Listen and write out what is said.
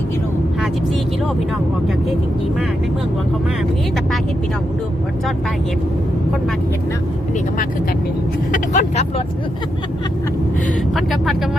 กิโล 54 กิโลพี่น้องออกจากเฮลซิงกิมาในเมืองหลวงเขามานี่แต่ปลาเห็ดพี่น้องดูซ่อนปลาเห็ดคนมาเห็ดเนาะอันนี้ก็มาคือกันนี่ คนขับรถ คนขับพัดก็มา